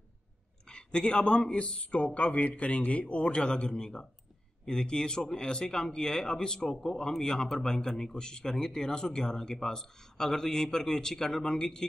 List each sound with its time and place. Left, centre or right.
0.7 s speech: left